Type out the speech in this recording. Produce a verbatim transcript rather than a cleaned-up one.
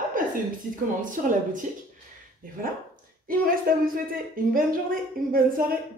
À passer une petite commande sur la boutique. Et voilà, il me reste à vous souhaiter une bonne journée, une bonne soirée.